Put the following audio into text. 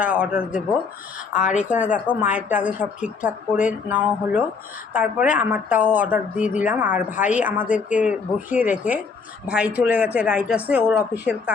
Order দেবো। আর এখানে দেখো মায়েরটা আগে সব ঠিকঠাক করে নেওয়া হলো, তারপরে আমারটাও অর্ডার দিয়ে দিলাম। আর ভাই আমাদেরকে বসিয়ে রেখে ভাই চলে গেছে রাইটার্সে, ওর অফিসের।